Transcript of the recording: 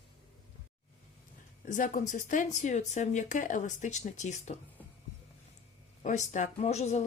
За консистенцією це м'яке еластичне тісто. Ось так. Можу залишити.